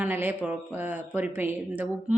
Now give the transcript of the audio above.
எண்ணெயிலே பொரிப்பேன். இந்த உப்புமா.